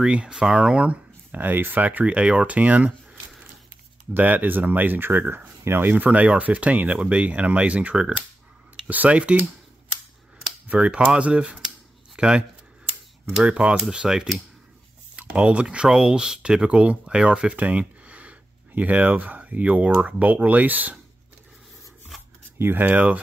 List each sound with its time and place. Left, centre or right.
0.0 s speech: centre
1.4 s speech: right
2.0 s speech: right
4.2 s speech: right
5.6 s speech: right
10.7 s speech: right
16.6 s speech: right
17.6 s a sound: right
18.8 s speech: right
22.6 s speech: right
22.8 s speech: right